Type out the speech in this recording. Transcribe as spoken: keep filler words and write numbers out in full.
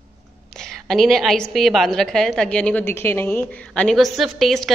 अनी ने आइस पे ये बांध रखा है ताकि अनी को दिखे नहीं, अनी को सिर्फ टेस्ट।